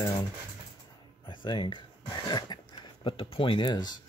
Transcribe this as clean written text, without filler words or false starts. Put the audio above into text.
Down, I think. But the point is,